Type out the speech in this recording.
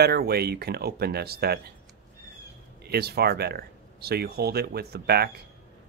Better way you can open this that is far better. So you hold it with the back.